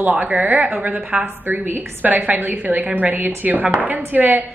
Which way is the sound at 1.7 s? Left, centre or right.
Right.